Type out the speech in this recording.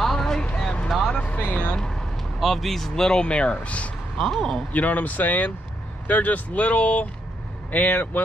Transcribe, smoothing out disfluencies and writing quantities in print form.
I am not a fan of these little mirrors. Oh. You know what I'm saying? They're just little, and